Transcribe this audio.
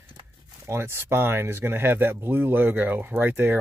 On its spine is going to have that blue logo right there.